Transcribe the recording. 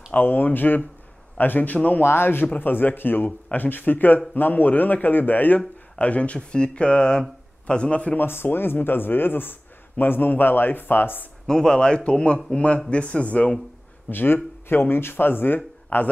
Aonde a gente não age para fazer aquilo, a gente fica namorando aquela ideia, a gente fica fazendo afirmações muitas vezes, mas não vai lá e faz, não vai lá e toma uma decisão de realmente fazer as